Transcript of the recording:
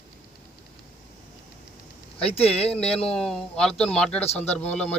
అయితే నేను వాళ్ళతో మాట్లాడే సందర్భంలో మరి.